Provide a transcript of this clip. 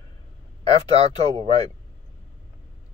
After October, right?